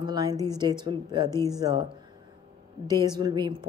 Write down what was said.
The line, these days will be important.